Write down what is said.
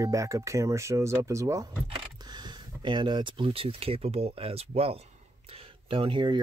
Your backup camera shows up as well, and it's Bluetooth capable as well. Down here, your